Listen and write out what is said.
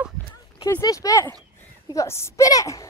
Because this bit, you got to spin it.